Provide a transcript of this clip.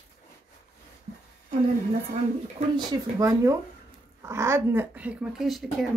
أنا البنات غندير كلشي في البانيو عاد، حيت ما كاينش اللي.